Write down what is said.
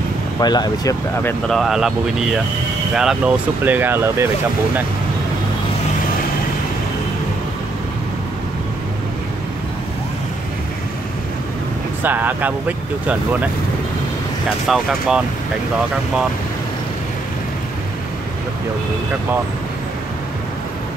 Quay lại với chiếc Aventador Lamborghini Gallardo Superleggera LB704 này. Xả Akrapovic tiêu chuẩn luôn đấy. Cản sau carbon, cánh gió carbon, rất nhiều thứ carbon.